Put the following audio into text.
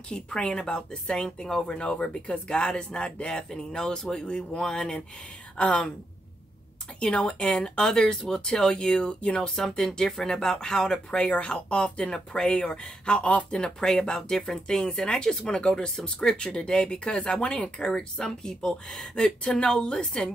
Keep praying about the same thing over and over because God is not deaf and he knows what we want. And, you know, and others will tell you, you know, something different about how to pray or how often to pray or how often to pray about different things. And I just want to go to some scripture today because I want to encourage some people to know, listen,